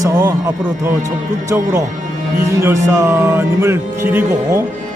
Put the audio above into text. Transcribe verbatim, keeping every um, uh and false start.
앞으로 더 적극적으로 이준 열사님을 기리고.